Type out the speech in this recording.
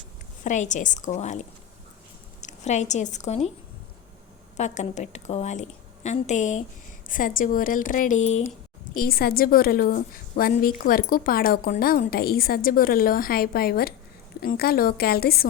Fry చేసుకోవాలి. Fry చేసుకొని పక్కన పెట్టుకోవాలి. అంతే, సజ్జ బూరెలు రెడీ. ఈ సజ్జ బూరెలు 1 వీక్ వరకు పాడవకుండా ఉంటాయి. ఈ సజ్జ బూరెల్లో హై ఫైబర్ ఇంకా లో క్యాలరీస్.